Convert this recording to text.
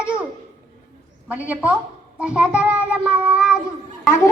మళ్ళీ చెప్పు. దశరథ మహారాజు.